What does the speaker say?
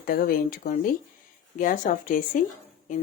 మెత్తగా వేయించుకోండి. Gas off చేసి.